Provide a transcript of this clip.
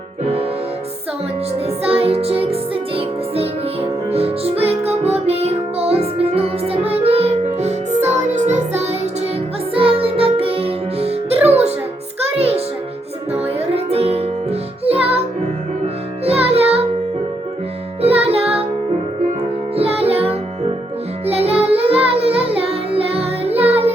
Сонячний зайчик сидів на стіні, швидко побіг, посміхнувся мені. Сонячний зайчик веселий такий, друже, скоріше зі мною радій. Ля, ля-ля, ля-ля, ля-ля, ля-ля-ля-ля-ля-ля-ля.